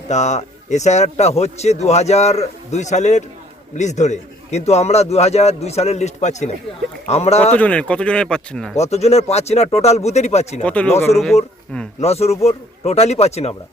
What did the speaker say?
তা এসআইআরটা হচ্ছে 2002 সালের লিস্ট ধরে, কিন্তু আমরা 2002 সালের লিস্ট পাচ্ছি না। আমরা কতজনের পাচ্ছেন না? কতজনের পাচ্ছি না, টোটাল বুথেরই পাচ্ছি না। কত লোক আপনাদের? 900-র উপর, 900-র উপর টোটালি পাচ্ছি না আমরা।